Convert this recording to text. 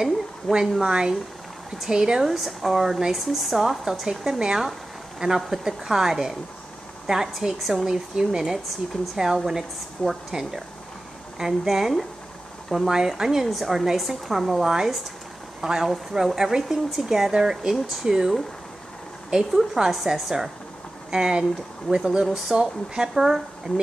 And when my potatoes are nice and soft, I'll take them out and I'll put the cod in. That takes only a few minutes. You can tell when it's fork tender. And then when my onions are nice and caramelized, I'll throw everything together into a food processor, and with a little salt and pepper and